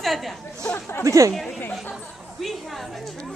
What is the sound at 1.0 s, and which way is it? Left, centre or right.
Speech, right.